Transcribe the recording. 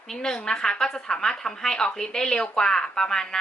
นิดนึงนะคะ ก็จะสามารถทำให้ออกฤทธิ์ได้เร็วกว่าประมาณ